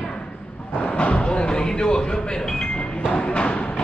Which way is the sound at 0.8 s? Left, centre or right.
Left.